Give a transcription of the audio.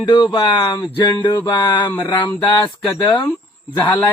झंडूबाम झंडूबाम, रामदास कदम झालाय.